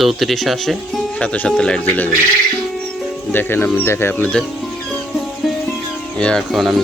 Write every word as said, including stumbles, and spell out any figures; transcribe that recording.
চৌত্রিশ আসে, সাথে সাথে লাইট জ্বলে যাবে। দেখেন, আমি দেখাই আপনাদের। এখন আমি।